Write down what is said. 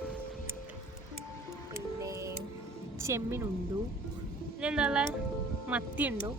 പിന്നെ ചെമ്മീനുണ്ടു, പിന്നെ എന്താ ഉള്ളത്, മത്തിയുണ്ടു.